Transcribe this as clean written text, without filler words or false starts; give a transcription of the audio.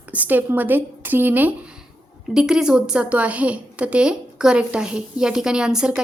स्टेपमध्ये थ्रीने डिक्रीज होत जातो आहे, तर ते करेक्ट आहे. या ठिकाणी आन्सर काय?